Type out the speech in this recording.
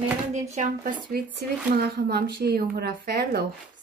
Meron din siyang pa-sweet-sweet mga kamamshi, yung Raffaello.